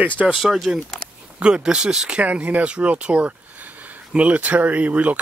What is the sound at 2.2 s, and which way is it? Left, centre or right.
Speech, right.